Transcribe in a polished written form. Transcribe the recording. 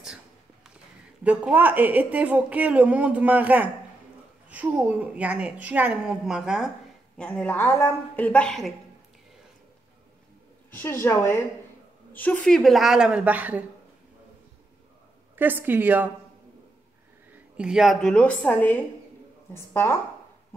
De quoi est évoqué le monde marin؟ شو هو يعني، شو يعني monde marin؟ يعني العالم البحري. شو الجواب؟ شو في بالعالم البحري؟ Qu'est-ce qu'il y a؟ Il y a de l'eau salée, n'est-ce pas؟